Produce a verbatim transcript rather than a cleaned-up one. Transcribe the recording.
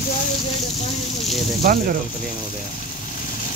ये देखो बंद करो। बिल्कुल क्लीन हो गया।